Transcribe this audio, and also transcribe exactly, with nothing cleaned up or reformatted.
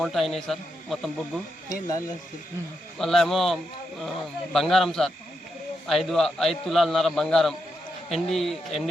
Amount అయినాయి sir మొత్తం బొగ్గు. మళ్ళీ ఏమో ఆ, బంగారం సార్, ఐదు ఐదు తులాలన్నర బంగారం, ఎండి ఎండి.